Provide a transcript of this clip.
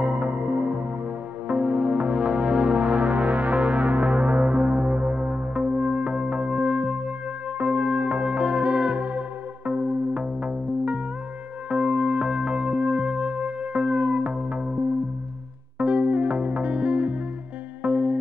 (no speech)